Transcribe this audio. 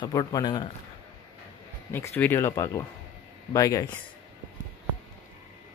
Support பண்ணுங்கள். Next வீடியோவில் பார்க்கலாம். Bye guys.